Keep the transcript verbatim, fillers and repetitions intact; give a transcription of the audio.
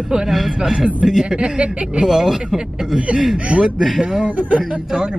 What I was about to say. Yeah. Well, what the hell are you talking